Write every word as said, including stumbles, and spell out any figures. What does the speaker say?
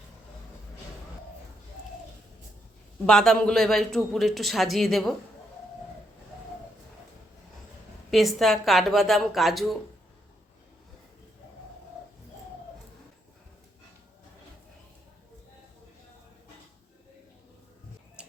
বাদামগুলো এবার একটু উপরে একটু সাজিয়ে দেব। পেস্তা, কাঠবাদাম, কাজু।